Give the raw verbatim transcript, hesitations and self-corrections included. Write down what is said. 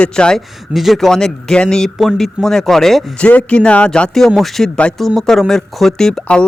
চায়, নিজেকে অনেক জ্ঞানী পণ্ডিত মনে করে, যে কিনা জাতীয় মসজিদ বাইতুল মোকাররমের খতিব। আল্লাহ।